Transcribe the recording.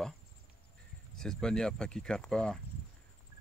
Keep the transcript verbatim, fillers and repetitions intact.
Sesbania pachycarpa.